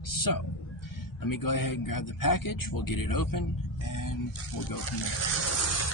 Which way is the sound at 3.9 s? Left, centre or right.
Left.